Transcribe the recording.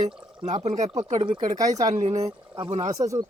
आणि आपण काय पक्कड बिक्कड काहीच आणली नाही, आपण असंच.